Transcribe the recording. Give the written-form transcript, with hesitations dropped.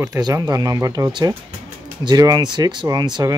করতে চান, তার নাম্বারটা হচ্ছে 01617।